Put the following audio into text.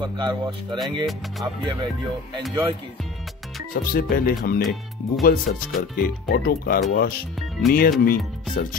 पर car wash करेंगे। आप ये वीडियो एंजॉय कीजिए। सबसे पहले हमने गूगल सर्च करके auto car wash near me search।